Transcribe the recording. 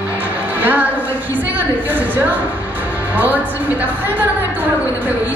야, 정말 기세가 느껴지죠? 멋집니다. 활발한 활동을 하고 있는 배우.